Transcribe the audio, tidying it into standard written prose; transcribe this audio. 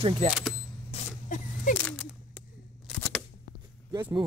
Drink that. You guys move.